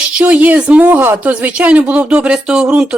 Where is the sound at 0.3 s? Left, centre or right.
Right.